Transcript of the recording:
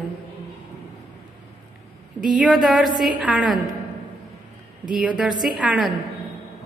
दियोदर से आणंद, दियोदर से आणंद।